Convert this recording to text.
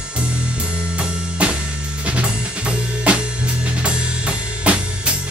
(no speech)